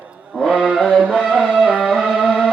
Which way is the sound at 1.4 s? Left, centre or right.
Left.